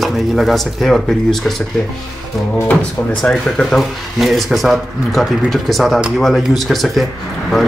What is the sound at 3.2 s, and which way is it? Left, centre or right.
Speech, centre.